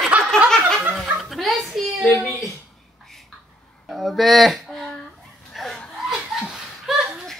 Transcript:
Bless you. Levi. Abe.